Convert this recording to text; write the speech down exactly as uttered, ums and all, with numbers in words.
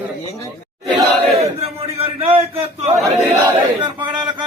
నరేంద్ర మోడీ గారి నాయకత్వం. డాక్టర్ పగడాల.